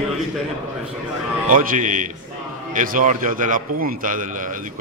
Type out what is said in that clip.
Oggi esordio della punta di